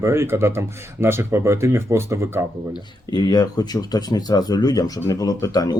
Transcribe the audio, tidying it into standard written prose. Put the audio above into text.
И когда там наших побратимів просто викапували. І я хочу вточнити зразу людям, щоб не було питань.